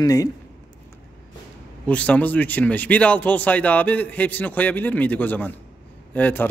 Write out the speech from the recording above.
Dinleyin. Ustamız 3.25. 1.6 olsaydı abi hepsini koyabilir miydik o zaman? Evet.